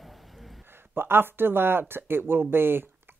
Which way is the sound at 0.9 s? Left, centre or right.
Right.